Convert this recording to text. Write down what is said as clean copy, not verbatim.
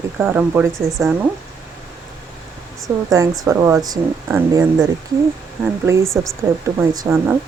ఈ కారం పొడి చేశాను. So thanks for watching అండి అందరికీ, and please subscribe to my channel.